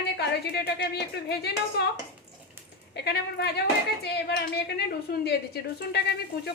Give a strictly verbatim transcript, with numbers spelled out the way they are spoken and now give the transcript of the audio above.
কালো জিরেটাকে আমি একটু ভেজে নেবো। এখানে আমার ভাজা হয়ে গেছে। এবার আমি এখানে রসুন দিয়ে দিচ্ছি। রসুনটাকে আমি কুচো।